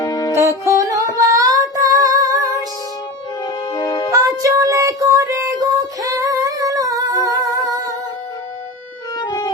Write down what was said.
তখনও বাতাস আঁচলে করে গো খেলা।